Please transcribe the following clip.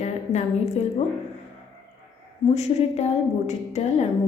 নামিয়ে ফেলবো। মুসুরির ডাল, বুটের ডাল আর।